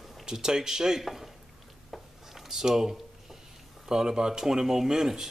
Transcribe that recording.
To take shape. So probably about 20 more minutes.